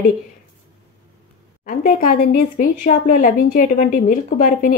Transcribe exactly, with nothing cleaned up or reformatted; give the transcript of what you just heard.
అంతేకాదండి, స్వీట్ షాప్లో లభించేటువంటి మిల్క్ బర్ఫీని.